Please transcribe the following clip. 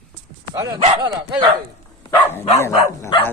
Cállate, Sara, cállate. Madre mía, la.